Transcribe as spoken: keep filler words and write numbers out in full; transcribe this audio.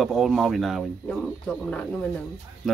បងអូនមកពីណាវិញ? ខ្ញុំស្រុកកំណើតខ្ញុំនៅនឹង។